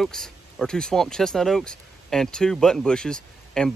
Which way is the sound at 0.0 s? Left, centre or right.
Centre.